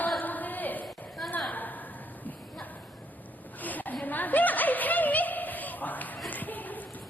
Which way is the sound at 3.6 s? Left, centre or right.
Left.